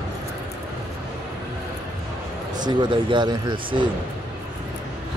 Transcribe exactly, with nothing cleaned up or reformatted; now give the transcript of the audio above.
See what they got in here sitting.